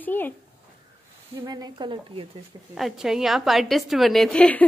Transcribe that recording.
ये मैंने कलर किए थे इसके। अच्छा, ये आप आर्टिस्ट बने थे।